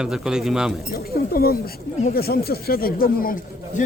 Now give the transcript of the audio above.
Do kolegi mamy. Ja to mam, mogę sam co sprzedać, w domu mam.